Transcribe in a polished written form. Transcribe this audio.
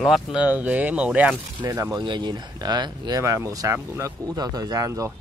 Lót ghế màu đen nên là mọi người nhìn đấy, ghế mà màu xám cũng đã cũ theo thời gian rồi.